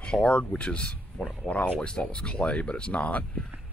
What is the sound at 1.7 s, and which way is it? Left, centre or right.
Speech, centre.